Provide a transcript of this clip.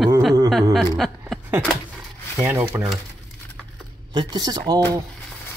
Ooh. Can opener. This is all.